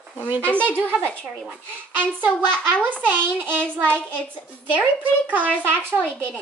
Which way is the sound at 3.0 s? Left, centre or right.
Right.